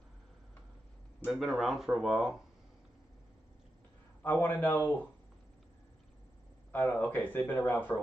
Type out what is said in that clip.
They've been around for a while. I want to know. I don't. Okay, so they've been around for a